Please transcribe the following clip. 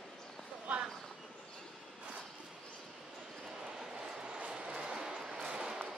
走啊。